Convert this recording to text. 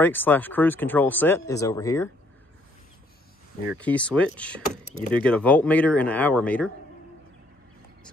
Brake slash cruise control set is over here. Your key switch. You do get a voltmeter and an hour meter.